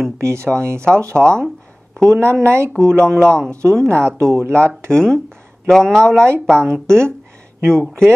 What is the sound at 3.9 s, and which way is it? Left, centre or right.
Speech, right.